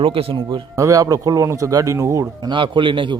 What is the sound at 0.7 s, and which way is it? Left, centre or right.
A man's voice, right.